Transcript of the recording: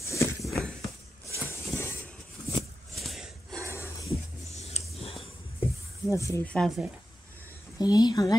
Lovely velvet thingy. I